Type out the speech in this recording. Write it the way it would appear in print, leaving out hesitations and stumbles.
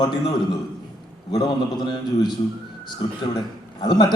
നിന്ന് വരുന്നത്. ഇവിടെ വന്നപ്പോൾ തന്നെ ഞാൻ ചോദിച്ചു, സ്ക്രിപ്റ്റ് എവിടെ? അത് മറ്റേ.